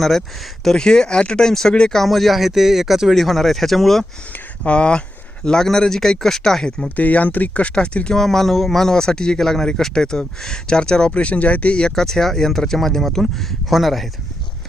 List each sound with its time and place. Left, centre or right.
0.0 s speech: centre
4.3 s speech: left
6.8 s speech: left
8.2 s speech: centre